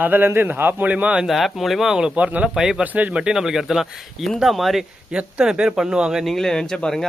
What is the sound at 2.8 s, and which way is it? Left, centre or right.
Speech, right.